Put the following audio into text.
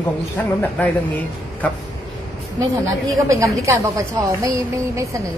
คงชั่งน้ำหนักได้เรื่องนี้ครับ ในฐานะพี่ก็เป็นกรรมาธิการปปชไม่เสนอ